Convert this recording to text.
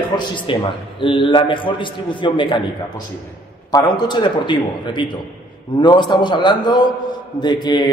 Mejor sistema, la mejor distribución mecánica posible. Para un coche deportivo, repito, no estamos hablando de que